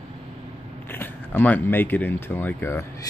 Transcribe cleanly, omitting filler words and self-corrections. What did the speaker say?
I might make it into like a